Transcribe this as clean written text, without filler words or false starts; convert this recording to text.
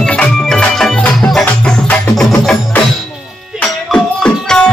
தேரோடு.